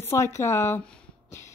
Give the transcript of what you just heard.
It's like